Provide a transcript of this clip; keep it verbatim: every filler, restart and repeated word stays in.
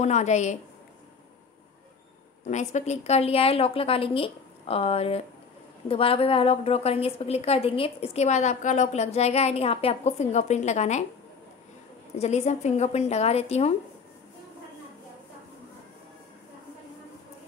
ना हो जाए। तो मैं इस पर क्लिक कर लिया है, लॉक लगा लेंगे और दोबारा भी वह लॉक ड्रॉ करेंगे, इस पर क्लिक कर देंगे। इसके बाद आपका लॉक लग जाएगा एंड यहाँ पे आपको फिंगरप्रिंट लगाना है। तो जल्दी से मैं फिंगरप्रिंट लगा लेती हूँ।